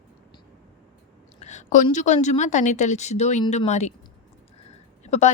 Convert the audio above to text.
கொஞ்சம் கொஞ்சமாக தண்ணி தெளிச்சுதோ இந்த மாதிரி. இப்போ.